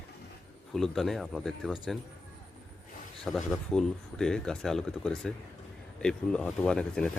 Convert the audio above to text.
ফুল উদ্যানে। আপনারা দেখতে পাচ্ছেন সাদা সাদা ফুল ফুটে গাছে আলোকিত করেছে। এই ফুল হয়তো অনেকে চিনে।